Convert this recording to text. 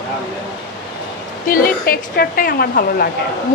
তিল্লির টেক্সচারটাই আমার ভালো লাগে।